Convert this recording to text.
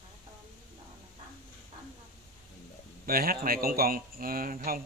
pH này cũng còn không.